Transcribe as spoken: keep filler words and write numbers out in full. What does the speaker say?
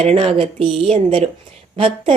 ಶರಣಾಗತಿ ಎಂದರು. ಭಕ್ತ.